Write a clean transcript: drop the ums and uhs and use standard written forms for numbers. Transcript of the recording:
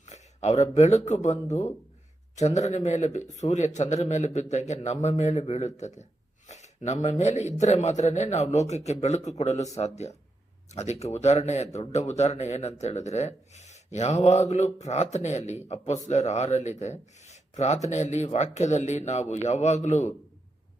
ಅವರ ಬೆಳಕು ಬಂದು ಚಂದ್ರನ ಮೇಲೆ, ಸೂರ್ಯ ಚಂದ್ರನ ಮೇಲೆ ಬಿದ್ದಂಗೆ ನಮ್ಮ ಮೇಲೆ ಬೀಳುತ್ತದೆ. ನಮ್ಮ ಮೇಲೆ ಇದ್ದರೆ ಮಾತ್ರನೇ ನಾವು ಲೋಕಕ್ಕೆ ಬೆಳಕು ಕೊಡಲು ಸಾಧ್ಯ. ಅದಕ್ಕೆ ಉದಾಹರಣೆ, ದೊಡ್ಡ ಉದಾಹರಣೆ ಏನಂತ ಹೇಳಿದ್ರೆ, ಯಾವಾಗಲೂ ಪ್ರಾರ್ಥನೆಯಲ್ಲಿ, ಅಪೊಸ್ತಲರ 6ರಲ್ಲಿದೆ, ಪ್ರಾರ್ಥನೆಯಲ್ಲಿ, ವಾಕ್ಯದಲ್ಲಿ ನಾವು ಯಾವಾಗಲೂ.